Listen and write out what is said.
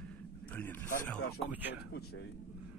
Donjete selo, kuća. Kuće.